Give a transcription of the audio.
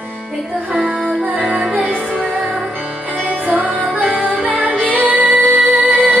Make the holidays swell, and it's all about you.